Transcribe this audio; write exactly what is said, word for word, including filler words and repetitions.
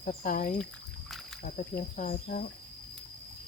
สไตล์ ปลาตะเพียนทรายเจ้า